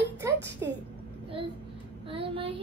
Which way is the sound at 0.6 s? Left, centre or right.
Centre.